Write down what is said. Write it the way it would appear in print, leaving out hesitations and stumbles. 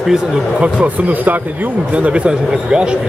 Spielst und du kommst aus so einer starken Jugend, ne, da wirst du nicht in der Liga spielen.